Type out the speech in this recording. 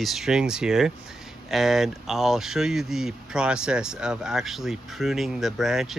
Strings here, and I'll show you the process of actually pruning the branches.